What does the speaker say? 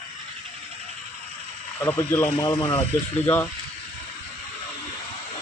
కడప జిల్లా మాలమహానాడు అధ్యక్షుడిగా.